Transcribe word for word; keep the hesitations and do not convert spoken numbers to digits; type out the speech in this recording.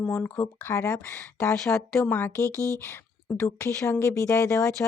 মন খুব খারাপ, তা সত্ত্বেও মাকে কি দুঃখের সঙ্গে বিদায় দেওয়া চলে?